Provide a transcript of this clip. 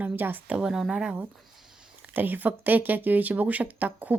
आम्ही जास्त बनवणार आहोत. तर हे फक्त एका केळीची बघू शकता खूप.